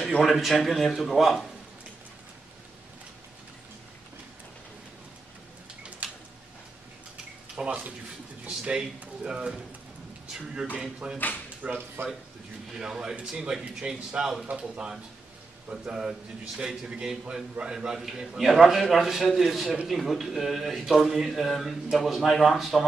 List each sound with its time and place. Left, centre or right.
0.2 s speech: centre
7.5 s a man's voice: right
11.1 s speech: left
11.6 s speech: right
12.7 s a man's voice: centre
18.5 s speech: centre